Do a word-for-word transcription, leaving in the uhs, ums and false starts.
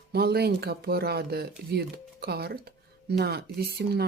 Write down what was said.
Маленька порада від карт на вісімнадцяте.